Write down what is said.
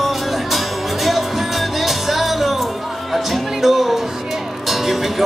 We get through this, I know. I didn't know you'd be gone.